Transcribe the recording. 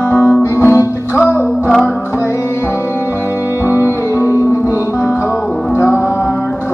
Beneath the cold dark clay, beneath the cold dark.